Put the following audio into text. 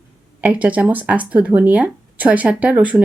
1 চা চামচ আস্ত ধনিয়া, 6-7টা রসুনের।